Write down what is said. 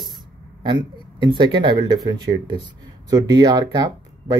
And in second I will differentiate this. So dr cap by